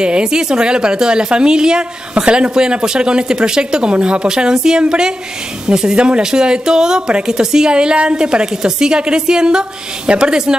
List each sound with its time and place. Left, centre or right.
0.0 s a woman's voice: centre